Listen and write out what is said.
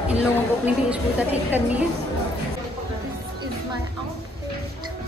इन लोगों को अपनी वेशभूषा ठीक करनी है। This is my outfit.